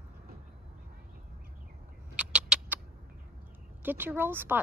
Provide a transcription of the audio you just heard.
Get your roll spot.